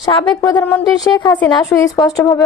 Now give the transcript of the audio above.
সাবেক প্রধানমন্ত্রী শেখ হাসিনা সুস্পষ্টভাবে।